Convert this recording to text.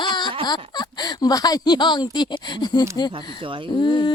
บ้านยองติ ค่ะพี่จอยเอ้ย